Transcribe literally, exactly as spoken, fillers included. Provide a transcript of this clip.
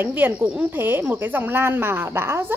Ánh Viền cũng thế, một cái dòng lan mà đã rất